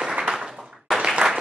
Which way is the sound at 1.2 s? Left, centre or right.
Right.